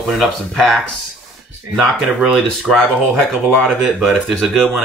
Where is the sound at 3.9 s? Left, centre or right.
Centre.